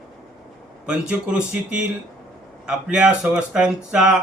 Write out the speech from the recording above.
पंचक्रोशीतील आपल्या संस्थांचा.